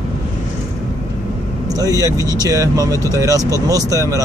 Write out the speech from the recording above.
No i jak widzicie, mamy tutaj raz pod mostem,